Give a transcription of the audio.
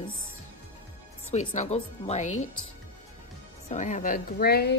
Sweet Snuggles White. So I have a gray.